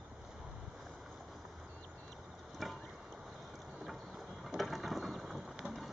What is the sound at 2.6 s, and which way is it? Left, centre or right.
Boat, centre.